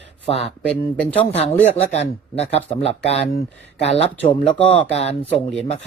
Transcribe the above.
ฝากเป็นช่องทางเลือกแล้วกันนะครับสำหรับการรับชมแล้วก็การส่งเหรียญมา